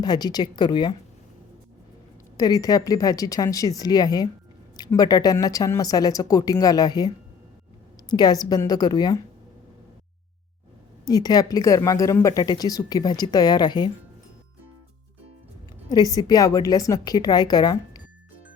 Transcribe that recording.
भाजी चेक करूया. तर इथे आपली भाजी छान शिजली आहे. बटाट्यांना छान मसाल्याचं कोटिंग आलं आहे. गॅस बंद करूया. इथे आपली गरमागरम बटाट्याची सुकी भाजी तयार आहे. रेसिपी आवडल्यास नक्की ट्राय करा.